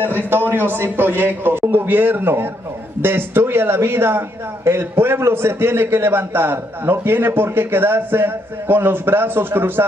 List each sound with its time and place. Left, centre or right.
0.0 s a man's voice: right